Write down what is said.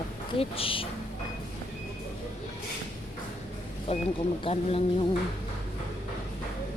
Kitsch. Alam ko magkano lang yung.